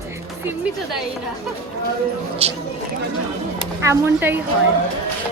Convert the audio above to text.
সিম্মি তো দেয় না। এমনটাই হয়।